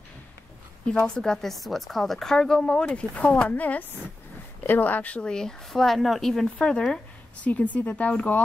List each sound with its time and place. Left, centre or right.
0.8 s speech: centre
6.4 s speech: centre